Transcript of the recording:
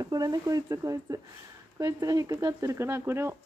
これね、こいつが引っかかってるから、これを。